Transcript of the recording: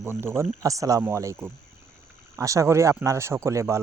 বন্ধুগণ, আসসালামু আলাইকুম। আশা করি আপনারা সকলে ভালো।